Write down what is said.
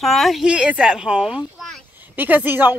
Huh? He is at home. Why? Because he's all